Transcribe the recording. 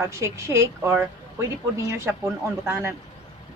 Pag shake shake or pwede po ninyo siya punon, butangan.